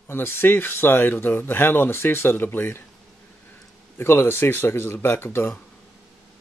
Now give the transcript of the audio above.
On the safe side of the handle on the safe side of the blade, they call it a safe side because it's the back of the